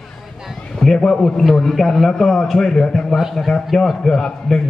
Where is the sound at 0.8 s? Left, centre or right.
Centre.